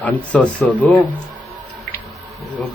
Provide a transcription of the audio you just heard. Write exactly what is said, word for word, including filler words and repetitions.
안 썼어도.